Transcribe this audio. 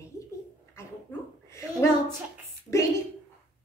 Maybe. I don't know. Baby Well, chicks. Baby.